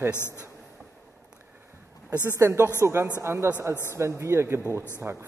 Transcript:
Fest. Es ist denn doch so ganz anders, als wenn wir Geburtstag